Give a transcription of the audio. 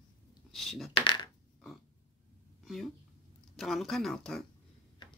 Deixa eu tirar, ó. Viu? Tá lá no canal, tá?